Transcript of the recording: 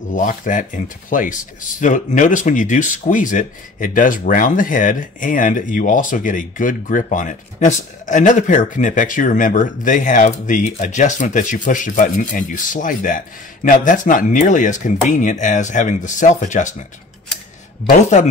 Lock that into place. So notice when you do squeeze it, it does round the head, and you also get a good grip on it. Now, another pair of Knipex, you remember, they have the adjustment that you push the button and you slide that. Now, that's not nearly as convenient as having the self-adjustment. Both of them